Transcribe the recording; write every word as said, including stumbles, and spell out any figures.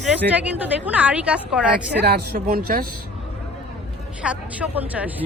ড্রেসটা কিন্তু দেখুন আরি কাজ করা আছে। এক সেট আটশো পঞ্চাশ। সাতশো পঞ্চাশ।